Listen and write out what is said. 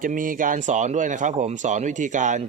จะมีการสอนด้วยนะครับผมสอนวิธีการ